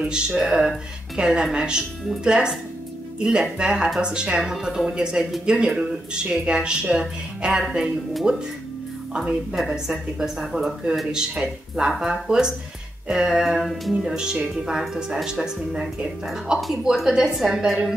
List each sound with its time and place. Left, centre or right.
0.0 s a woman's voice: centre